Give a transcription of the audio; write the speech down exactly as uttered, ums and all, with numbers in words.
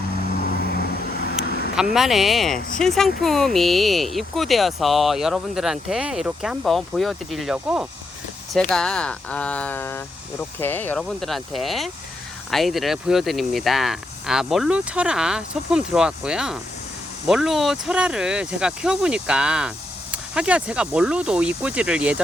간만에 신상품이 입고되어서 여러분들한테 이렇게 한번 보여드리려고 제가 아, 이렇게 여러분들한테 아이들을 보여드립니다. 아, 멀로 철화 소품 들어왔고요. 멀로 철화를 제가 키워보니까 하기야 제가 멀로도 잇꽂이를 예전